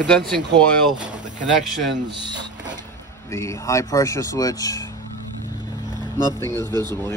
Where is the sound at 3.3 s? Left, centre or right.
Centre.